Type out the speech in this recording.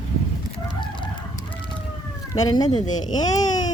வேற என்னது இது? ஏ.